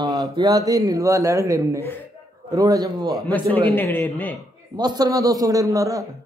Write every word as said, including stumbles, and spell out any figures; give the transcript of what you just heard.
हां, पंजाह् तीर निं लुआ लैड़ खड़ेरी ओड़ने रोडै च। मसल किन्ने खड़ेरने? मसल में दो सौ खड़ेरी ओड़ना।